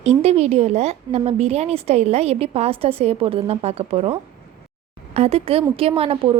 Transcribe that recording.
இந்த வீடியோவில் நம்ம பிரியாணி ஸ்டைலில் எப்படி பாஸ்தா செய்ய போகிறதுன்னு தான் பார்க்க போகிறோம். அதுக்கு முக்கியமான பொருள்.